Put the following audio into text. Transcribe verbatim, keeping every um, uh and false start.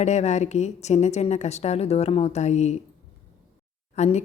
వారికి చిన్న చిన్న కష్టాలు దూరమవుతాయి. అన్ని.